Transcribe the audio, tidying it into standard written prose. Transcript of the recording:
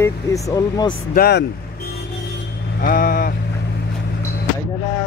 It is almost done. Ay na.